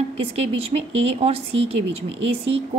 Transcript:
किसके बीच में, ए और सी के बीच में। ए सी को।